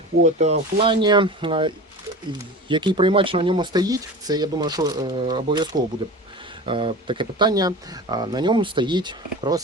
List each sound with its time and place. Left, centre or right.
0.2 s speech: right